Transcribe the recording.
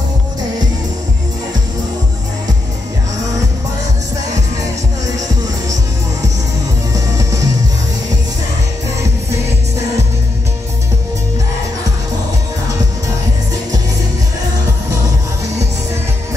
Jeg har en bred smag, smag, smag, smag, smag.